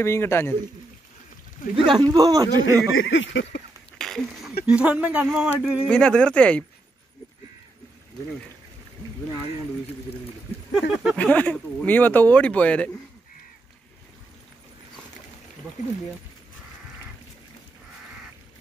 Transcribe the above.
മീൻ കിട്ടാഞ്ഞത്. ഇത് കൺഫേം ആയിട്ട്, ഇതെണ്ണം കൺഫേം ആയിട്ട്. പിന്നെ തീർച്ചയായും മീൻ മൊത്തം ഓടിപ്പോയേനെ.